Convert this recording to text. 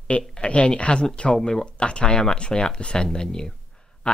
Again, it hasn't told me that I am actually at the send menu.